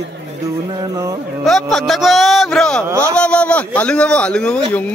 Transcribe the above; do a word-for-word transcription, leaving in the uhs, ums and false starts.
Oh, pagdak bro. Wah wah wah wah. Alung abo alung abo yung.